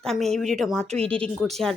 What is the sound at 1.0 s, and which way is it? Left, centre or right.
Speech, right.